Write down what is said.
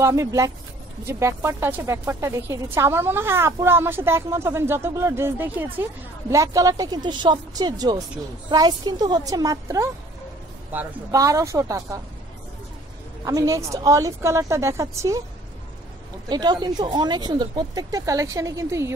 আমি ব্ল্যাক যে ব্যাকপার্টটা আছে, ব্যাকপার্টটা দেখিয়ে দিচ্ছি। আমার মনে হয় আপুরা আমার সাথে একমত হবেন, যতগুলো ড্রেস দেখিয়েছি ব্ল্যাক কালারটা কিন্তু সবচেয়ে জোস। প্রাইস কিন্তু হচ্ছে মাত্র 1200 টাকা। আমি নেক্সট অলিভ কালারটা দেখাচ্ছি, এটাও কিন্তু অনেক সুন্দর। প্রত্যেকটা কালেকশনে কিন্তু।